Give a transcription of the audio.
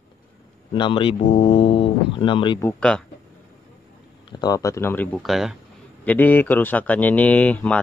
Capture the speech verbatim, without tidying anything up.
enam ribu, enam ribu K atau apa itu enam ribu K ya. Jadi kerusakannya ini mati.